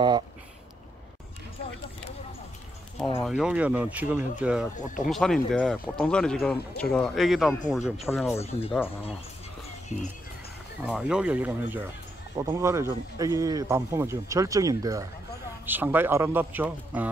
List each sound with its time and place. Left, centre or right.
3.3 s speech: centre
8.4 s speech: left
10.8 s speech: centre